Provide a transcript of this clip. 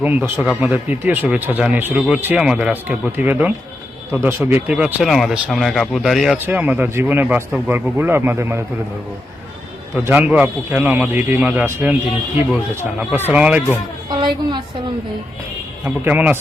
দর্শক, আপনাদের প্রীতি ও শুভেচ্ছা জানিয়ে শুরু করছি আমাদের আজকের প্রতিবেদন। তো দর্শক, দেখতে পাচ্ছেন আমাদের সামনে এক আপু দাঁড়িয়ে আছে। আমরা তার জীবনের বাস্তব গল্পগুলো আপনাদের মাঝে তুলে ধরবো। তো জানবো আপু কেন আমাদের ইউটিউবের মাঝে আসলেন, তিনি কি বলতে চান। আপু, আসসালামু আলাইকুম। ওয়ালাইকুম আসসালাম ভাই। আপু, কেমন আছেন?